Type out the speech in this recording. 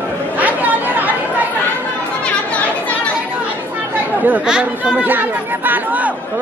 के त तपाईँहरूको समस्या के हो? नेपाल हो।